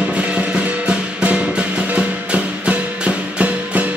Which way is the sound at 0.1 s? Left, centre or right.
Centre.